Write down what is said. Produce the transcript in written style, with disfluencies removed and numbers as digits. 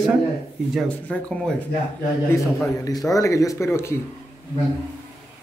Y ya, usted sabe cómo es. Ya. Listo, Fabio, listo. Hágale que yo espero aquí. Bueno.